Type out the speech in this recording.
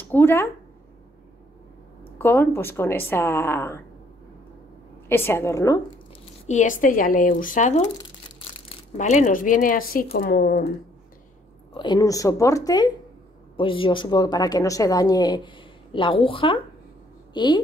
Oscura con ese adorno. Y este ya le he usado, ¿vale? Nos viene así como en un soporte, pues yo supongo que para que no se dañe la aguja, y